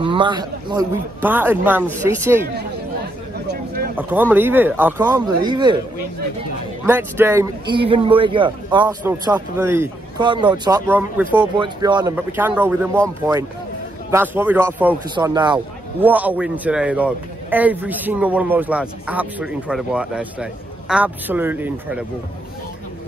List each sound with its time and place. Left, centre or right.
0.0 s speech: centre
3.4 s a sound: right
4.1 s speech: centre
6.9 s speech: centre
14.1 s a man's voice: centre